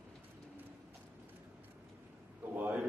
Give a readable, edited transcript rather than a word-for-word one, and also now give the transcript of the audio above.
The Y.